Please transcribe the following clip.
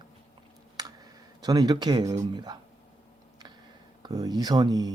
저는 이렇게 외웁니다. 그 이선희.